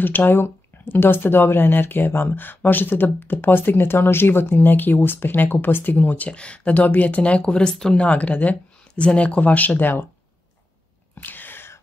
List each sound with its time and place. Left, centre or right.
0.0 s speech: left; by 8.1 s centre
8.1 s speech: left
11.1 s sneeze: left